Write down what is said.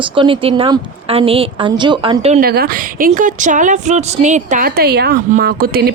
కోసుకొని తిన్నాం అని అంజు అంటుండగా, ఇంకా చాలా ఫ్రూట్స్ని తాతయ్య మాకు తిని.